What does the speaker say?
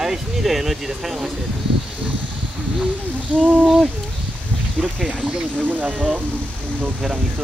나의 심리적 에너지를 사용하셔야 돼요. 이렇게 안정되고 나서 또 걔랑 있어.